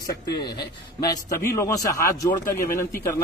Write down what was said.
सकते हैं। मैं सभी लोगों से हाथ जोड़कर ये विनती करना।